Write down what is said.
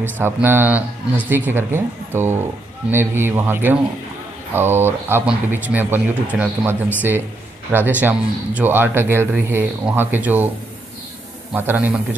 स्थापना नज़दीक है करके, तो मैं भी वहाँ गया हूँ और आप मन के बीच में अपन यूट्यूब चैनल के माध्यम से राधे श्याम जो आर्ट गैलरी है वहाँ के जो माता रानी मन के।